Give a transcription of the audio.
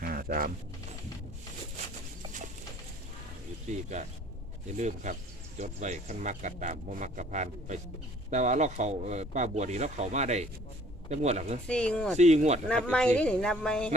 53 FC ก็อย่าลืมครับ จดไว้ คันมักก็ตาม บ่มักก็ผ่านไป แต่ว่าเราเข้า ป้าบัวนี่เราเข้ามาได้จักงวดแล้วเหรอ สี่งวด สี่งวด นับใหม่ดินี่ นับใหม่